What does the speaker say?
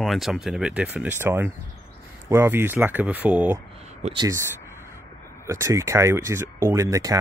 Find something a bit different this time. Where I've used Laquer before, which is a 2K, which is all in the can.